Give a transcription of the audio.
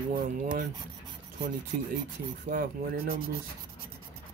1 1 22 18 5 winning numbers.